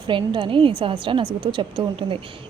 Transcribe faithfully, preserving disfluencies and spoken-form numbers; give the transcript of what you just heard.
Friend అని సహస్ర నసుగుతూ చెప్తూ ఉంటుంది.